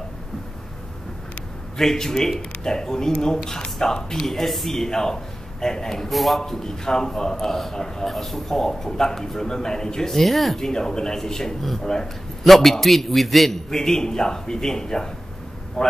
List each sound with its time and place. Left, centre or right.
1.8 s a man's voice: centre
6.4 s a man's voice: centre
10.6 s a man's voice: centre
13.7 s a man's voice: centre